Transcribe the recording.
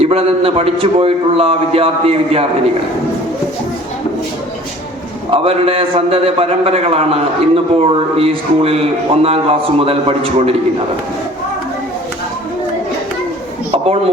ഇവിടെ നിന്ന് പഠിച്ചു പോയിട്ടുള്ള വിദ്യാർത്ഥി വിദ്യാർത്ഥിനികൾ, അവരുടെ സന്തതി പരമ്പരകളാണ് ഇന്നിപ്പോൾ ഈ സ്കൂളിൽ ഒന്നാം ക്ലാസ് മുതൽ പഠിച്ചുകൊണ്ടിരിക്കുന്നത്. അപ്പോൾ.